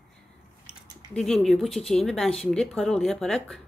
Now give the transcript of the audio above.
Dediğim gibi bu çiçeğimi ben şimdi parol yaparak